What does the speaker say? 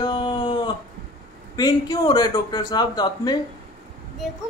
Pen क्यों हो रहा है डॉक्टर साहब दांत में? देखो।